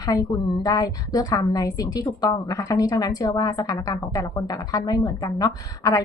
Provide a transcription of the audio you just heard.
ให้คุณได้เลือกทำในสิ่งที่ถูกต้องนะคะ ทั้งนี้ทั้งนั้นเชื่อว่าสถานการณ์ของแต่ละคนแต่ละท่านไม่เหมือนกันเนาะอะไร